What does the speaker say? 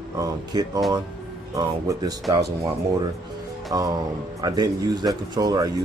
kit on with this 1000 watt motor. I didn't use that controller. I